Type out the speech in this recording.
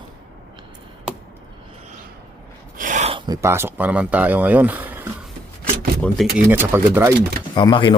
May pasok pa naman tayo ngayon. Konting ingat sa pagdadrive. Mama,